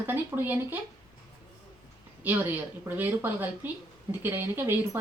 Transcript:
కానీ ఇప్పుడు ఇయనికే ఎవరు ఇయ్యరు. ఇప్పుడు 1000 రూపాయలు కలిపి ఇంటికి కిరాయినికే 1000 రూపాయలు.